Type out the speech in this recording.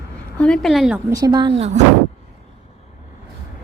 เพราะไม่เป็นไรหรอกไม่ใช่บ้านเรา